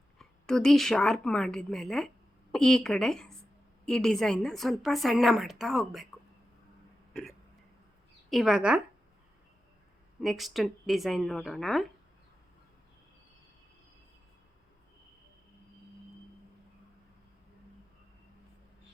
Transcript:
ತುದಿ ಶಾರ್ಪ್ ಮಾಡಿದ ಮೇಲೆ ಈ ಕಡೆ ಈ ಡಿಸೈನ್ನ ಸ್ವಲ್ಪ ಸಣ್ಣ ಮಾಡ್ತಾ ಹೋಗಬೇಕು. ಇವಾಗ ನೆಕ್ಸ್ಟ್ ಡಿಸೈನ್ ನೋಡೋಣ.